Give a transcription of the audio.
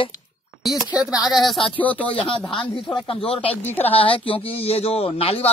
इस खेत में आ गए हैं साथियों, तो यहाँ धान भी थोड़ा कमजोर टाइप दिख रहा है, क्योंकि ये जो नाली वाला।